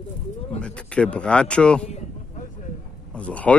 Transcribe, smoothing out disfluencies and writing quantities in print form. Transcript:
Mit Quebracho, also Heu.